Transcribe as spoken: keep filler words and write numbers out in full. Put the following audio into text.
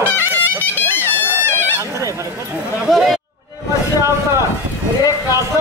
मच्छी आवता एक.